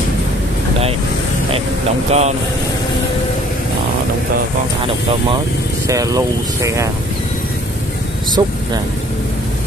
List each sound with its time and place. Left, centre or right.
2.0 s speech: right
5.9 s speech: centre
8.4 s speech: centre